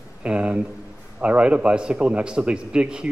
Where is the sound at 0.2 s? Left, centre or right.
Centre.